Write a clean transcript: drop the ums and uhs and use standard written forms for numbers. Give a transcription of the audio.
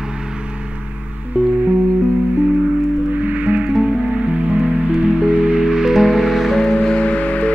(no speech)